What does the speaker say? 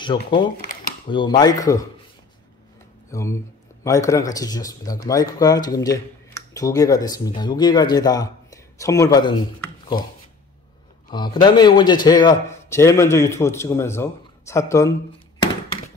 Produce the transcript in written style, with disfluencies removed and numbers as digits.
주셨고, 요 마이크랑 같이 주셨습니다. 그 마이크가 지금 이제 두 개가 됐습니다. 요게가 이제 다 선물 받은 거. 그 다음에 요거 이제 제가 제일 먼저 유튜브 찍으면서 샀던.